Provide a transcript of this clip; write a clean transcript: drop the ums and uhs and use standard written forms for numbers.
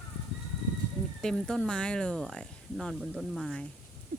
เต็มต้นไม้เลย นอนบนต้นไม้